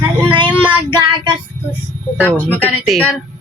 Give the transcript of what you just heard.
Na yung magagastos ko. Oh, Tapos magkano ito, 50. Kar?